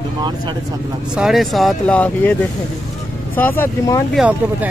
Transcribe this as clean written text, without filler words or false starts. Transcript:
Demand 7.5 lakh. 7.5 lakh. ये देखें जी, साथ साथ डिमांड भी आपको बताएं।